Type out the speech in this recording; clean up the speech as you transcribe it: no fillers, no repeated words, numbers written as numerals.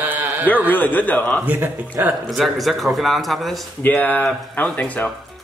They're really good though, huh? Yeah. Is there coconut on top of this? Yeah, I don't think so.